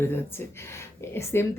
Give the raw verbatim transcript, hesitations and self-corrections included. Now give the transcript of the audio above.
যাচ্ছে। সেম।